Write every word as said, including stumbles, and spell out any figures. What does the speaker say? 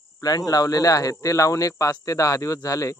Plant लावलेले हो, हो, आहेत. ते लावून एक पाच ते दहा दिवस झाले.